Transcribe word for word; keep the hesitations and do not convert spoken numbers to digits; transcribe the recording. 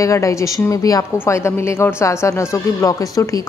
Digestion में भी आपको फ़ायदा मिलेगा और साथ साथ नसों की ब्लॉकेज तो ठीक।